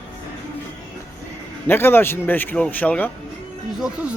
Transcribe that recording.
Ne kadar şimdi 5 kiloluk şalgam? 130.